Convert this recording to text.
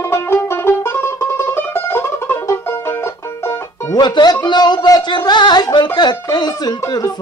ወተት ነው በጭራሽ ፈልቀቅ ስል ጥርሷ።